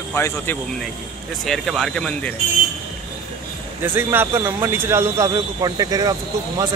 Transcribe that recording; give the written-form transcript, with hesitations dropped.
ख्वाहिश होती है घूमने की। ये शहर के बाहर के मंदिर है। जैसे कि मैं आपका नंबर नीचे डाल दूँ तो आप सबको कॉन्टैक्ट करें, आप सबको घुमा सकते।